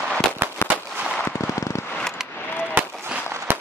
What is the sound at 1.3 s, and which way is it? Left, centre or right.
Fireworks, left.